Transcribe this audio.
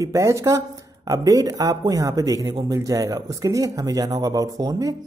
Patch का update आपको यहाँ पे देखने को मिल जाएगा। उसके लिए हमें जाना होगा अबाउट फोन में।